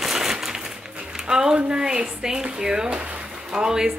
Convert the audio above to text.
Oh, nice. Thank you. Always